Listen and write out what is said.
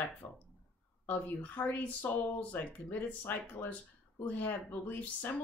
Of you hearty souls and committed cyclists who have beliefs similar.